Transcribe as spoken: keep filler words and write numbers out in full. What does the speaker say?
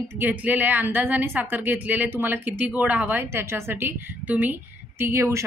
घेतलेलं आहे, अंदाजाने साखर घेतलेले, तुम्हाला किती गोड हवा आहे त्याच्यासाठी तुम्ही ती घेऊ शकता.